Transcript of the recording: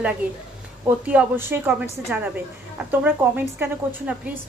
লাগে অতি অবশ্যই কমেন্টসে জানাবে। আর তোমরা কমেন্টস কেন করছো না প্লিজ?